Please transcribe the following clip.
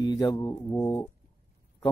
जब वो।